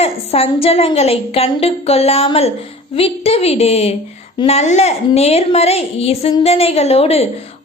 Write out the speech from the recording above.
சஞ்சலங்களை கண்டு கொள்ளாமல் விட்டுவிடு. நல்ல நேர்மறை சிந்தனைகளோடு.